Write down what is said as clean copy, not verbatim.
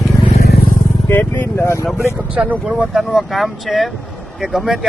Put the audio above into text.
કે એટલી નબળી કક્ષાનું ગુણવત્તાનું આ કામ છે કે ગમે ત્યાં.